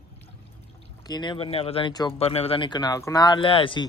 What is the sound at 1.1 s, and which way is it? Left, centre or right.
Speech, centre.